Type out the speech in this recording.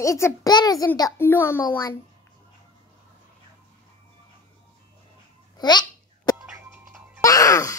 It's better than the normal one.